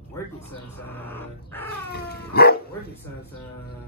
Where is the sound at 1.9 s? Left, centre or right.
Left.